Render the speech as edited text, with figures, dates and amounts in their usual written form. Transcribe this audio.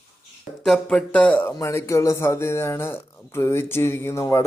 ഒറ്റപ്പെട്ട മഴയ്ക്കുള്ള സാധ്യതയാണ് പ്രവചിച്ചിരിക്കുന്നത്.